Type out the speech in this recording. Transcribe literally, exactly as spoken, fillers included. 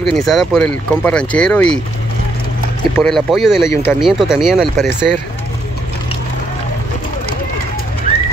Organizada por el compa ranchero y, y por el apoyo del ayuntamiento también, al parecer.